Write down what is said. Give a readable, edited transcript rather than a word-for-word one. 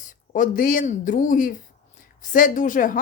Один, другий, все дуже гарно.